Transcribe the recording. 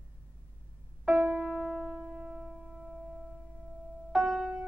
(no speech)